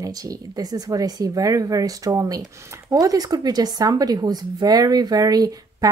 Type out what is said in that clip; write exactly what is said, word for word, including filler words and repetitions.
This is what I see very, very strongly. Or this could be just somebody who's very, very